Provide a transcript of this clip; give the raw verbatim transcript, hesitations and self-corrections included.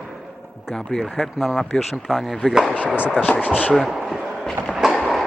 Gabriel Hertner na pierwszym planie wygrał pierwszego seta sześć trzy.